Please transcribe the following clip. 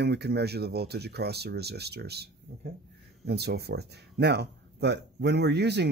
We can measure the voltage across the resistors, okay, and so forth. Now, but when we're using